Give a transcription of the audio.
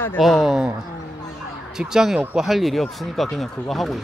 직장이 없고 할 일이 없으니까 그냥 그거 하고.